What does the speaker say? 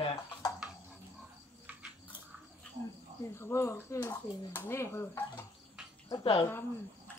นี่เขาบอกคือสีนี่เขา ก็จะ